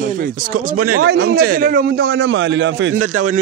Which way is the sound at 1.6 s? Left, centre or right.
Right.